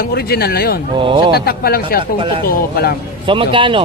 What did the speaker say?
Original na yon. Oo. Sa tatak pa lang siya, kung totoo pa lang. So magkano?